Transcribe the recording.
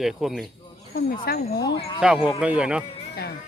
เอื้อยคมนี่ คนมี26 26เนาะเอื้อยเนาะ จ้า